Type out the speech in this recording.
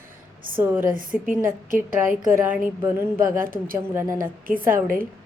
So recipe नक्की try करा आणि बनवून बघा, तुमच्या मुलांना नक्कीच आवडेल.